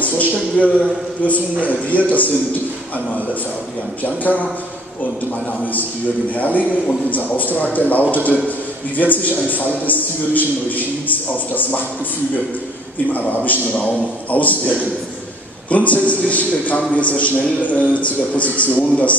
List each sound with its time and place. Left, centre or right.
0.0 s a sound: left
1.2 s a man's voice: left
4.0 s a man's voice: left
6.3 s a man's voice: left
13.1 s a man's voice: left